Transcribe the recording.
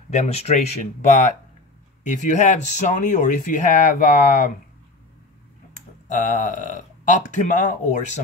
demonstration. But if you have Sony or if you have Optima or some